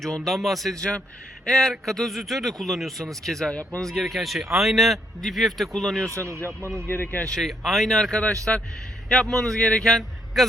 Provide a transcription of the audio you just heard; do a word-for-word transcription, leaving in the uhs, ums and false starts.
Ondan bahsedeceğim. Eğer katalizatör de kullanıyorsanız keza yapmanız gereken şey aynı. D P F de kullanıyorsanız yapmanız gereken şey aynı arkadaşlar. Yapmanız gereken gaz